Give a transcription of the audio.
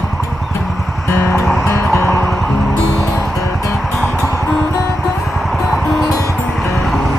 (no speech)